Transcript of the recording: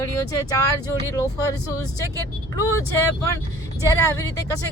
છે, ચાર જોડી લોફર શૂઝ છે, કેટલું છે. પણ જ્યારે આવી રીતે કશે.